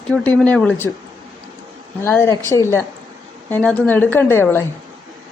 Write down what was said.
ടീമിനെ വിളിച്ചു. അല്ലാതെ രക്ഷയില്ല. അതിനകത്തുനിന്ന് എടുക്കണ്ടേ അവളെ.